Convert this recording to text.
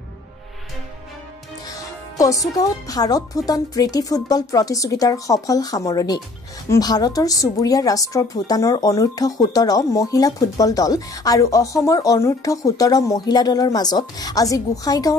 কচুগাঁৱত ভাৰত ভূটান প্ৰীতি football প্ৰতিযোগিতাৰ সফল সামৰণি। ভাৰতৰ চুবুৰীয়া ৰাষ্ট্ৰ ভূটানৰ অনূৰ্ধ্ব 17 মহিলা ফুটবল দল আৰু অসমৰ অনূৰ্ধ্ব 17 মহিলা দলৰ মাজত আজি গোসাইগাঁৱৰ।